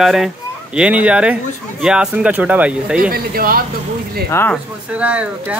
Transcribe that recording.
जा रहे हैं, ये नहीं जा रहे, ये आसन का छोटा भाई है, सही है। जवाब तो पूछ ले। हाँ।